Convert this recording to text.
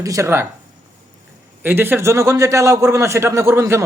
কিসের রাগ? এই দেশের জনগণ যেটা অ্যালাউ করবে না সেটা আপনি করবেন কেন?